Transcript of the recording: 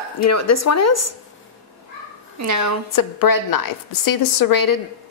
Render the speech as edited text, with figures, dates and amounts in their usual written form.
You know what this one is? No. It's a bread knife. See the serrated?